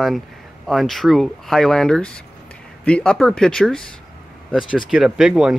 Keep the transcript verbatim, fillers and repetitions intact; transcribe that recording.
On, on true Highlanders. The upper pitchers, let's just get a big one.